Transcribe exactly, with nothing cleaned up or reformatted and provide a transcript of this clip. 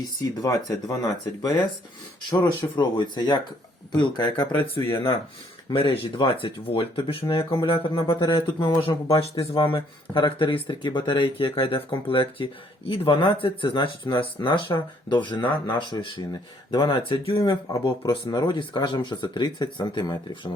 C двадцять дванадцять B S, що розшифровується як пилка, яка працює на мережі двадцять вольт, тобі ж у неї акумуляторна батарея. Тут ми можемо побачити з вами характеристики батарейки, яка йде в комплекті. І дванадцять — це значить у нас наша довжина нашої шини. дванадцять дюймів, або в простонароді скажемо, що це тридцять сантиметрів.